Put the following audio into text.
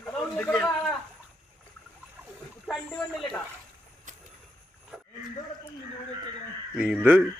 നീന്ത്.